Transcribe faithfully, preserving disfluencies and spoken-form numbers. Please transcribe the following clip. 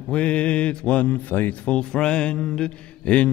With one faithful friend in.